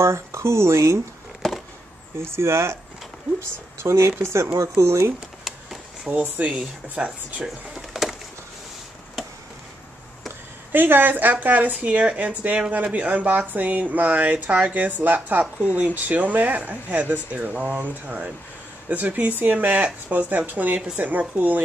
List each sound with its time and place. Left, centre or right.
0.0 s speech: right
2.1 s speech: right
3.8 s speech: right
6.1 s speech: right
7.4 s a sound: centre
10.7 s speech: right